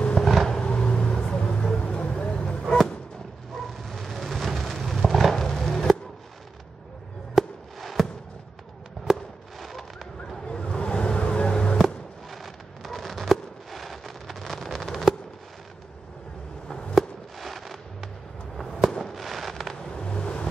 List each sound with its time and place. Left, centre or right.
0.1 s vehicle: centre
0.5 s vehicle: left
3.5 s a sound: centre
7.3 s fireworks: centre
9.1 s fireworks: centre
10.4 s vehicle: left
11.8 s fireworks: centre
16.9 s fireworks: centre
19.8 s vehicle: left